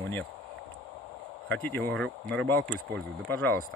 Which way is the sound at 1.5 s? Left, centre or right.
Centre.